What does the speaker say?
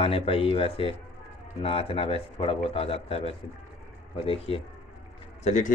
गाने पर ही वैसे नाचना वैसे थोड़ा बहुत आ जाता है वैसे। और देखिए चलिए ठीक।